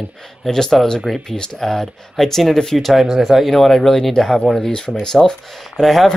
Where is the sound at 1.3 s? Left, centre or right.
Centre.